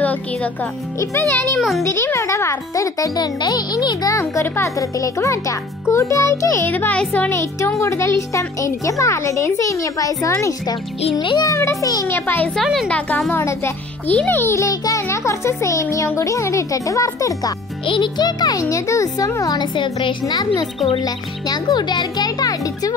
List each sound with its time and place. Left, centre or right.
0.0 s speech: left
1.3 s a child's voice: left
3.2 s a child's voice: left
6.6 s a child's voice: left
7.8 s a child's voice: left
10.7 s a child's voice: left
11.8 s a woman's voice: left
12.1 s speech: left
12.8 s speech: centre
13.3 s speech: left
14.0 s a child's voice: left
14.5 s a child's voice: left
18.0 s a child's voice: left
18.6 s a child's voice: left